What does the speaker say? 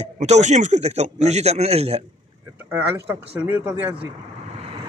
وتو شنو مشكلتك تو اللي جيت من أجلها؟ علاش تنقص الماء وتضيع الزيت؟